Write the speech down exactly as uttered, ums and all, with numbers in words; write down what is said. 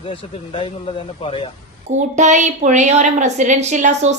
പ്രദേശത്ത് ഉണ്ടായി എന്നുള്ളത് തന്നെ പറയാം. കൂട്ടായി പുഴയോരം റെസിഡൻഷ്യൽ.